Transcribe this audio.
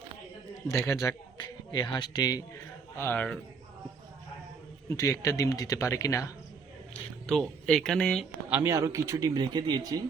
দেখা যাক এই হাঁসটি আর দুই একটা ডিম দিতে পারে কিনা। তো এখানে আমি আরও কিছু ডিম রেখে দিয়েছি।